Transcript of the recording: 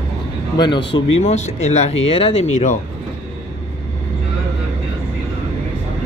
Bueno, subimos en la Riera de Miró.